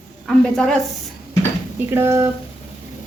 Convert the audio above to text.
आंब्याचा रस इकडं.